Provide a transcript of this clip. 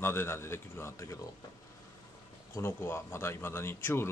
なでなでできるようになったけど、この子はまだいまだにチュール。